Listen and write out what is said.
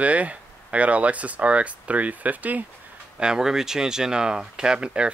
Today I got a Lexus RX 350 and we're going to be changing cabin air